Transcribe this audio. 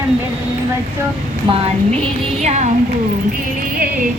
വച്ചോ മാൻമിഴിയാം പൂങ്കിളിയേ.